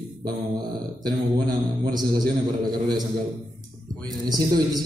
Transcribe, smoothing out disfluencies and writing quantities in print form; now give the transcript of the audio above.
Tenemos buenas sensaciones para la carrera de San Carlos. Muy bien, en el 125.